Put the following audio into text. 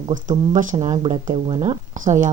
ತುಂಬ ಚೆನ್ನಾಗಿ ಬಿಡುತ್ತೆ ಹೂವನ್ನ. ಸೊ ಯಾವ.